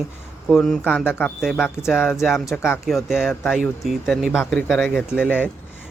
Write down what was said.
कोण कांदा कापतंय. बाकीच्या ज्या आमच्या काकी होत्या, ताई होती, त्यांनी भाकरी करायला घेतलेल्या आहेत.